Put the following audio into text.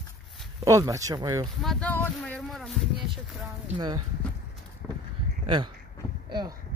Odmah ćemo ju. Ma da, odmah jer moram miješati hranu. Da. Evo. Evo.